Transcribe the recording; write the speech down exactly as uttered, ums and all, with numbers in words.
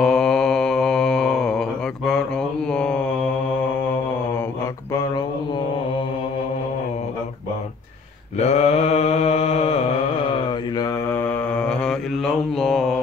Akbar, Allahu Akbar, Allahu Akbar. La ilaha illallah.